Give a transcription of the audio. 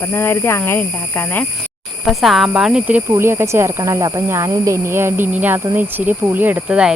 അപ്പം കരുതി അങ്ങനെ ഉണ്ടാക്കാന്നേ. അപ്പോൾ സാമ്പാറിന് ഇത്തിരി പുളിയൊക്കെ ചേർക്കണമല്ലോ. അപ്പം ഞാൻ ഡിന്നിനകത്തുനിന്ന് ഇച്ചിരി പുളി എടുത്തതായിരുന്നു.